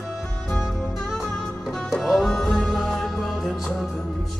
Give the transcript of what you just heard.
All the late night welding something.